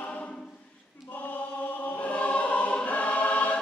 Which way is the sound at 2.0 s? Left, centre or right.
Left.